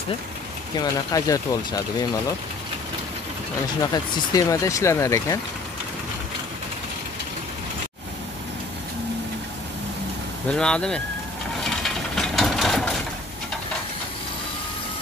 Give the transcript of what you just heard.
Keyin mana ajratib olishadi bemalol. Mana shunaqa sistemada ishlanar ekan. Bilmadimi?